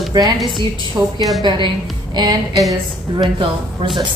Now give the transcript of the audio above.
The brand is Utopia Bedding and it is wrinkle resistant.